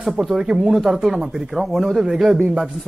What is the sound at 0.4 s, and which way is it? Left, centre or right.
Speech, centre.